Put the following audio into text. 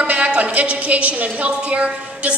Back on education and health care does